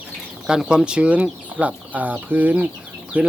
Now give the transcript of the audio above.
กันความชื้นสำหรับพื้น